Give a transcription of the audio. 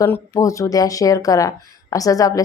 पोहोचू द्या, शेअर करा. असंच आपल्या.